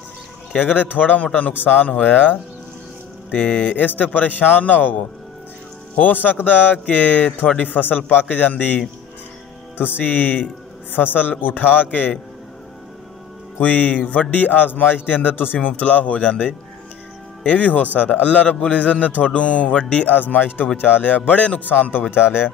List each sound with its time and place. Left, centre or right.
0.6 s a man's voice: left
3.7 s a man's voice: left
5.9 s a man's voice: left
9.9 s a man's voice: left
13.6 s a man's voice: left
15.8 s a man's voice: left
20.1 s a man's voice: left
22.1 s speech: left